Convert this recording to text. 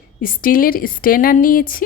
স্টিলের স্ট্রেনার নিয়েছি।